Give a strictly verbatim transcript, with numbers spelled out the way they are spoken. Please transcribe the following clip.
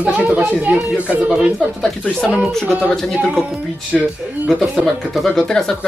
Świątecznie to właśnie jest wielka, wielka zabawa, więc warto takie coś samemu przygotować, a nie tylko kupić gotowca marketowego. Teraz akurat